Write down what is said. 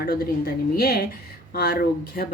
ಮಾಡೋದ್ರಿಂದ ನಿಮಗೆ ಆರೋಗ್ಯ.